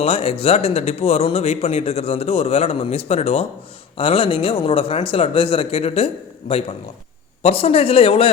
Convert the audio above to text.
Exact இந்த tip வரும்னு wait பண்ணிட்டு இருக்கிறது வந்துட்டு ஒரு வேளை நம்ம மிஸ் பண்ணிவிடுவோம். அதனால் நீங்கள் உங்களோட ஃபினான்ஷியல் அட்வைசரை கேட்டுட்டு பை பண்ணலாம். பர்சன்டேஜில் எவ்வளோ?